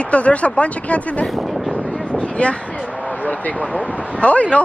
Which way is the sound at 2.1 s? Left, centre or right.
Left.